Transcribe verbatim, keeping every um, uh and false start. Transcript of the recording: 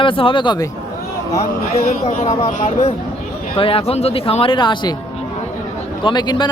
বেচা হবে কবে? ধান উঠে গেলে তারপর আবার বাড়বে। তো এখন যদি খামারিরা আসে কমে কিনবেন?